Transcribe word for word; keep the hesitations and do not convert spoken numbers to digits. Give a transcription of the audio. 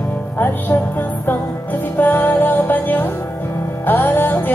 À chaque instant, te fie pas à leur bagnole, à leur.